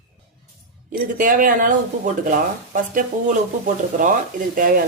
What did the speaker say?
இதுக்கு தேவையான அளவு உப்பு போட்டுக்கலாம். ஃபஸ்ட்டே பூவில் உப்பு போட்டிருக்கிறோம். இதுக்கு தேவையான.